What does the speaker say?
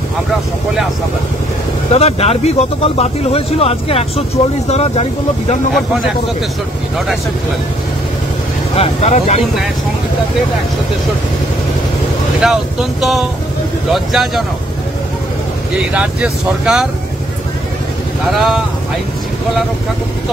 আমরা সকলে আশাবাদী। দাদা, ডার্বি গতকাল বাতিল হয়েছিল, আজকে 144 ধারা জারি করলো বিধাননগর। এখন 163, not 144। হ্যাঁ, তারা জারি ন্যায় সংহিতাতে 163। এটা অত্যন্ত লজ্জাজনক যে এই রাজ্যের সরকার তারা আইন শৃঙ্খলা রক্ষা কর্তৃপক্ষ।